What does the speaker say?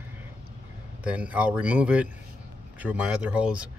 Then I'll remove it, drill my other holes.